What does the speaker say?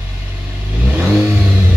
(no speech)